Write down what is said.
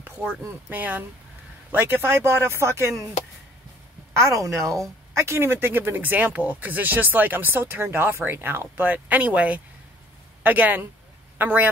Important, man. Like, if I bought a fucking, I don't know. I can't even think of an example because it's just like I'm so turned off right now. But anyway, again, I'm rambling.